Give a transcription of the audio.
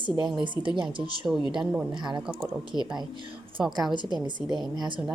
สีแดงเลยสีตัวอย่างจะโชว์อยู่ด้านบนนะคะ แล้วก็กดโอเคไป foreground ก็จะเปลี่ยนเป็นสีแดงนะคะส่วนด้าน